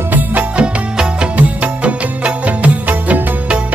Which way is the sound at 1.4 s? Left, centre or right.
Right.